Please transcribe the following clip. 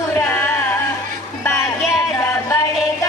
ಭಾಗ್ಯದ ಬಳೆಗ.